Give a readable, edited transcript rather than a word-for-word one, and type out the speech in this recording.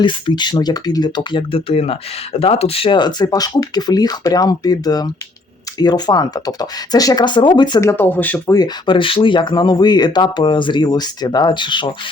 Реалістично, як підліток, як дитина. Да, тут ще цей паж кубків ліг прямо під Ієрофанта. Тобто це ж якраз і робиться для того, щоб ви перейшли як на новий етап зрілості, да, чи що.